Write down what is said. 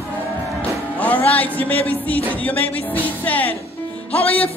All right, you may be seated. You may be seated. How are you?